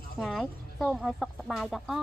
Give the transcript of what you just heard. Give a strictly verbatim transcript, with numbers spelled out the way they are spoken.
ឆ្ងាយ សូមឲ្យសុខសប្បាយទាំងអស់។